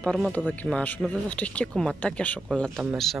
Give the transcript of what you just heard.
Πάρουμε να το δοκιμάσουμε. Βέβαια αυτό έχει και κομματάκια σοκολάτα μέσα.